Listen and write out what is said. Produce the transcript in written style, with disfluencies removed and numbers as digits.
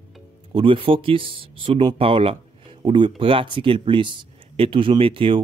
Ou dwe fokis sou don pa w la, ou dwe pratike l plis e toujou mete w.